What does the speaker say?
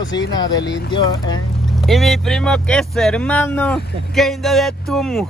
Cocina del indio. Y mi primo que es hermano, que indio de tu mujer.